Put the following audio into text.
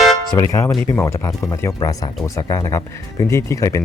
สวัสดีครับวันนี้พี่หมอจะพาทุกคนมาเที่ยวปราสาทโอซาก้านะครับพื้นที่ที่เคยเป็น